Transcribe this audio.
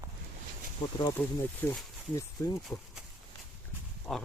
Потрапив на цю місцинку.